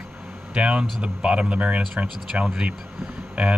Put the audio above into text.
Down to the bottom of the Marianas Trench at the Challenger Deep. And